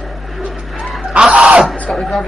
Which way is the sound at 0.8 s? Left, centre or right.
Centre.